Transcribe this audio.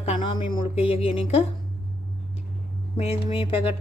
කනවා මේ මුළුකෙයිය කියන එක. මේ පැකට්.